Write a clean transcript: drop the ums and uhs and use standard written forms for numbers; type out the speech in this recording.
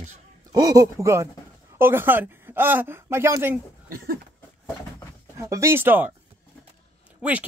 Oh god. Oh god. My counting. V-Star. Wish.